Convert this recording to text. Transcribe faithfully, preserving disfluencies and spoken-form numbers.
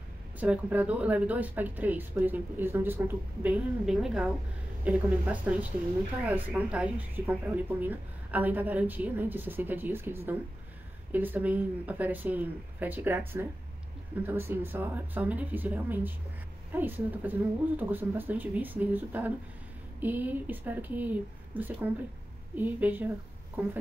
Você vai comprar dois, leve dois, pague três, por exemplo. Eles dão um desconto bem, bem legal. Eu recomendo bastante, tem muitas vantagens de comprar o Lipomina, além da garantia, né, de sessenta dias que eles dão. Eles também oferecem frete grátis, né? Então, assim, só, só um benefício, realmente. É isso, eu tô fazendo um uso, tô gostando bastante, vi sim resultado. E espero que você compre e veja como faz.